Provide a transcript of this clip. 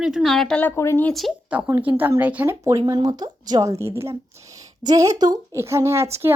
একটু নাড়াটালা করে নিয়েছি, তখন কিন্তু আমরা এখানে পরিমাণ মতো জল দিয়ে দিলাম। যেহেতু এখানে আজকে